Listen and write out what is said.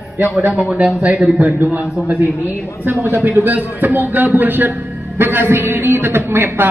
Yang udah mengundang saya dari Bandung langsung ke sini. Saya mau ucapin juga semoga Bullshit Bekasi ini tetap metal.